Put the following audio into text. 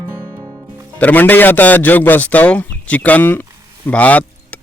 तर मंडळी, आता जग बसताव, चिकन भात.